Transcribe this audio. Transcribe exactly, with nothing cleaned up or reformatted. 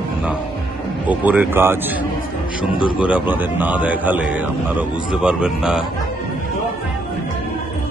না, ওপরের কাজ সুন্দর করে আপনাদের না দেখালে আপনারা বুঝতে পারবেন না।